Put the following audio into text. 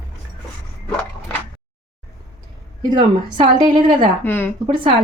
ఇదిగో అమ్మ, సాల్ట్ వేయలేదు కదా, ఇప్పుడు సాల్ట్.